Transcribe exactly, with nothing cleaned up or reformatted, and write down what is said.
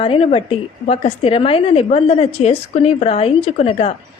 దానిని బట్టి ఒక స్థిరమైన నిబంధన చేసుకుని వ్రాయించుకునగా.